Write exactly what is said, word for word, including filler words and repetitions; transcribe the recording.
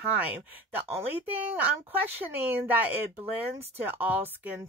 Time. The only thing I'm questioning that it blends to all skin.